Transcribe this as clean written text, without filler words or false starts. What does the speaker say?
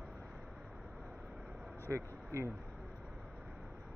Check in.